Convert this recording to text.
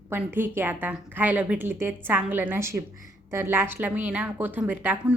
पण ठीक आहे, आता खायला भेटली तेच चांगलं नशीब. तर लास्टला मी ना कोथिंबीर टाकून.